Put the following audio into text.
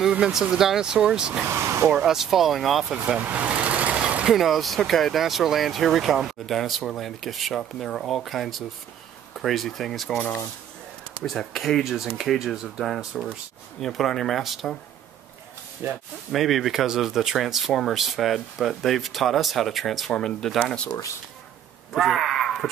Movements of the dinosaurs or us falling off of them. Who knows? Okay, Dinosaurland, here we come. The Dinosaurland gift shop, and there are all kinds of crazy things going on. We just have cages and cages of dinosaurs. You gonna put on your mask, Tom? Yeah. Maybe because of the Transformers fad, but they've taught us how to transform into dinosaurs. Put